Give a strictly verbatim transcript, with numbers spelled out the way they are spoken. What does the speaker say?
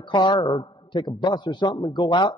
Car or take a bus or something and go out.